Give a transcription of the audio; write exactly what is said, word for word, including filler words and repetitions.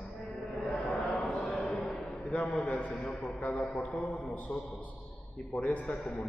Pidámosle al Señor por cada, por todos nosotros y por esta comunidad.